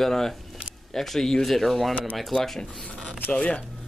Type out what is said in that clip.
Gonna actually use it or want it in my collection. So yeah.